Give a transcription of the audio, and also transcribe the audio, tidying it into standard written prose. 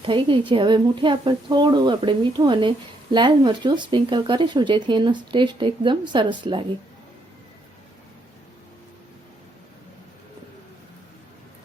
થઈ ગઈ છે. હવે મુઠિયા પર થોડું આપણે મીઠું અને લાલ મરચું સ્પ્રિંકલ કરીશું, જેથી એનો ટેસ્ટ એકદમ સરસ લાગે.